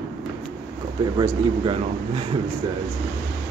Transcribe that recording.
Got a bit of Resident Evil going on upstairs.